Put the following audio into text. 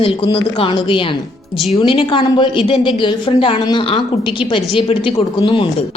നിൽക്കുന്നത് കാണുകയാണ്. ജിയൂണിനെ കാണുമ്പോൾ ഇതെന്റെ ഗേൾ ഫ്രണ്ട് ആണെന്ന് ആ കുട്ടിക്ക് പരിചയപ്പെടുത്തി കൊടുക്കുന്നുമുണ്ട്.